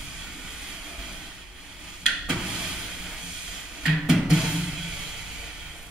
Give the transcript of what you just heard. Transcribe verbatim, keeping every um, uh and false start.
(no speech)